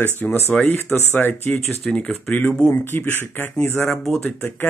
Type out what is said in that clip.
На своих-то соотечественников при любом кипише, как не заработать-то, как?